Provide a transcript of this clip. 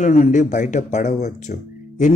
నుండి బయటపడవచ్చు.